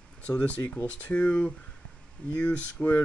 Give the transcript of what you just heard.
So this equals 2 u squared.